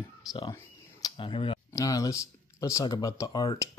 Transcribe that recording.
So here we go. All right, let's talk about the art.